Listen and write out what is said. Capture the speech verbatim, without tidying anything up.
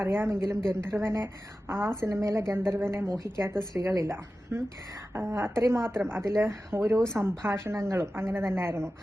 അറിയാമെങ്കിലും ഗന്ധർവനെ, ആ സിനിമയിലെ ഗന്ധർവനെ മോഹിക്കാത്ത സ്ത്രീകളില്ല. അത്രയും മാത്രം അതിൽ ഓരോ സംഭാഷണങ്ങളും അങ്ങനെ തന്നെയായിരുന്നു.